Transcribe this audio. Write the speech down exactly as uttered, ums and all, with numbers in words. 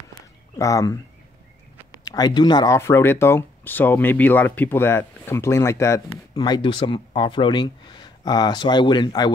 Um, I do not off-road it though, so maybe a lot of people that complain like that might do some off-roading. Uh, so I wouldn't, I